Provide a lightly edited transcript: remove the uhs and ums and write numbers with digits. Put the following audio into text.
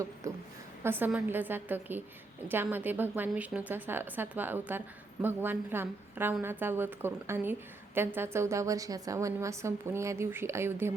शकतो. असं म्हटलं जातं की ज्यामध्ये भगवान विष्णूचा सातवा अवतार भगवान राम रावणाचा वध करून आणि त्यांचा 14 वर्षाचा वनवास संपून या दिवशी अयोध्येमध्ये.